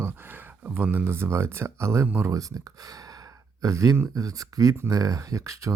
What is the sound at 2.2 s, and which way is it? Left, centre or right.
Speech, right.